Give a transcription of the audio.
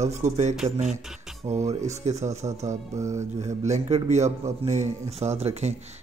को पैक करना है और इसके साथ साथ आप जो है ब्लैंकेट भी आप अपने साथ रखें।